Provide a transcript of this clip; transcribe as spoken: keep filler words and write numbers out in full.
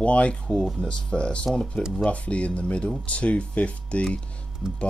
Y coordinates first. So I want to put it roughly in the middle, two fifty by